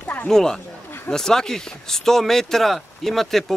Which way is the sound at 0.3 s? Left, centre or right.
Centre.